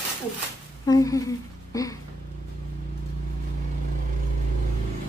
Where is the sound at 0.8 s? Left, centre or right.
Centre.